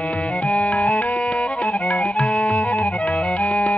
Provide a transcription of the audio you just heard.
(no speech)